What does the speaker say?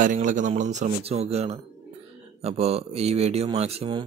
കാര്യങ്ങളൊക്കെ നമ്മളൊന്ന് ശ്രമിച്ചു നോക്കുകയാണ്. അപ്പോൾ ഈ വീഡിയോ മാക്സിമം.